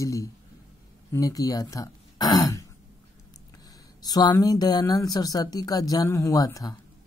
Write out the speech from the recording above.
ने किया था। स्वामी दयानंद सरस्वती का जन्म हुआ था।